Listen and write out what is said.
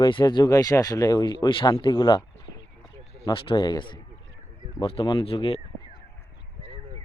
ডিভাইসের যুগ এসে আসলে ওই ওই শান্তিগুলা নষ্ট হয়ে গেছে বর্তমান যুগে।